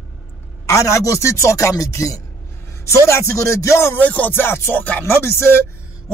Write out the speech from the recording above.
And I go still talk am again, so that you go dey on record say I talk am. Not be say.